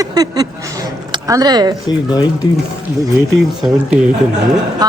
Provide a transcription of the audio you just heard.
ಅಂದರೆ 1878 ಅಲ್ಲಿ.